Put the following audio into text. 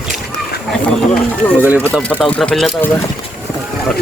Magaling pa photography na to ba?